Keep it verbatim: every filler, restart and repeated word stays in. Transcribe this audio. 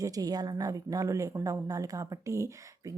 చేయాలన్నా విఘ్నాలు లేకుండా ఉండాలి కాబట్టి.